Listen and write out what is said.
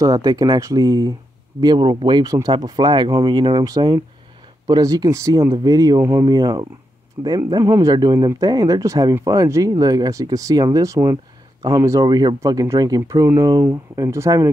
So that they can actually be able to wave some type of flag, homie, you know what I'm saying? But as you can see on the video, homie, them homies are doing them thing. They're just having fun, G. Look, as you can see on this one, the homies over here fucking drinking Pruno and just having a